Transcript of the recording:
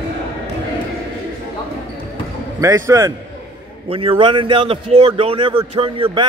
Mason, when you're running down the floor, don't ever turn your back.